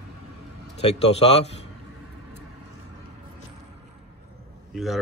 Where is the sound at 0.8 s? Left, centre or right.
Left.